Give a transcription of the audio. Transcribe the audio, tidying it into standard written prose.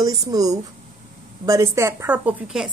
Really smooth, but it's that purple. If you can't